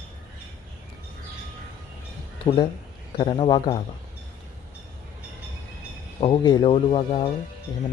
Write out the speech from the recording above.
තුල කරන වගාවක්. ඔහුගේ එළවලු වගාව එහෙම.